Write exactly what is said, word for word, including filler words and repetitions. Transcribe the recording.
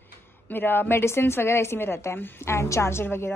मेरा मेडिसिन वगैरह इसी में रहता है एंड चार्जर वगैरह।